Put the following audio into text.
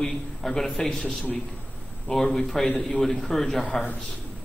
We are going to face this week. Lord, we pray that you would encourage our hearts.